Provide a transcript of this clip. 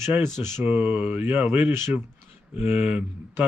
Що я вирішив так.